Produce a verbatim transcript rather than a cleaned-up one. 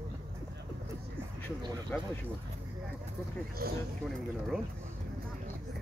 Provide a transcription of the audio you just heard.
She shouldn't have won at Beverley, she was crooked. She wasn't even going to run.